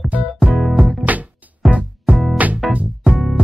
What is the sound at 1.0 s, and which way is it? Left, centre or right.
Music, right.